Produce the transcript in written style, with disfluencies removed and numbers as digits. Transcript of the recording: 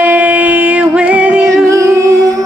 With you.